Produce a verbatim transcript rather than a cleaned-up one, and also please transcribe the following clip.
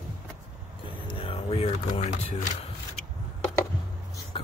And now we are going to